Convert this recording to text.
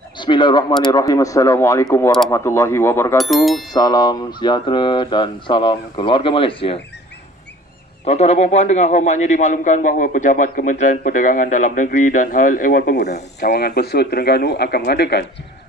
Bismillahirrahmanirrahim. Assalamualaikum warahmatullahi wabarakatuh. Salam sejahtera dan salam keluarga Malaysia. Tuan-tuan dan puan-puan, dengan hormatnya dimaklumkan bahawa Pejabat Kementerian Perdagangan Dalam Negeri dan Hal Ehwal Pengguna, Cawangan Besut Terengganu akan mengadakan